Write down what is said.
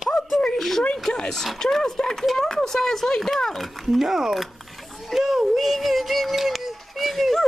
How dare you shrink us? Turn us back to normal size right now! No. No, we.